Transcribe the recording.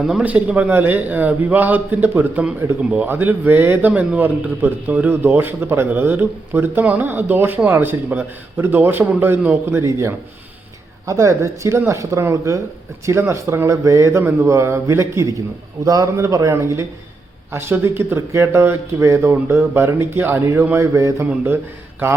നമ്മൾ ശരിക്കും പറഞ്ഞാൽ വിവാഹത്തിന്റെ പൊരുത്തം എടുക്കുമ്പോൾ അതിൽ വേദം എന്ന് പറഞ്ഞിട്ടൊരു പൊരുത്തം, ഒരു ദോഷത്തെ പറയുന്നത് അതൊരു പൊരുത്തമാണ്, ദോഷമാണ്. ശരിക്കും പറഞ്ഞാൽ ഒരു ദോഷമുണ്ടോ എന്ന് നോക്കുന്ന രീതിയാണ്. അതായത് ചില നക്ഷത്രങ്ങൾക്ക് ചില നക്ഷത്രങ്ങളെ വേദം എന്ന് വിലക്കിയിരിക്കുന്നു. ഉദാഹരണത്തിന് പറയുകയാണെങ്കിൽ അശ്വതിക്ക് തൃക്കേട്ടയ്ക്ക് വേദമുണ്ട്, ഭരണിക്ക് അനിഴവുമായി വേദമുണ്ട്,